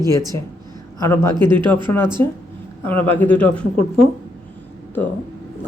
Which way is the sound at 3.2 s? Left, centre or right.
Centre.